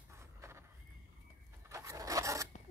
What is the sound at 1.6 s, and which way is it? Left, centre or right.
Zipper, centre.